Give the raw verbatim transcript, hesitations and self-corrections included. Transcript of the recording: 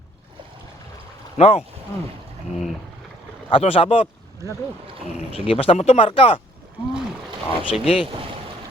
No. Hmm. Mm. Atong sabot. Lagi. Mm, sige, basta mo tumar ka. Hmm. Oh, sige.